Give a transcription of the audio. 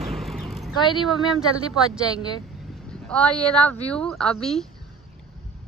कोई नहीं मम्मी, हम जल्दी पहुंच जाएंगे। और ये रहा व्यू अभी।